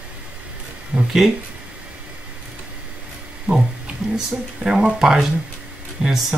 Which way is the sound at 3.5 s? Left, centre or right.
Centre.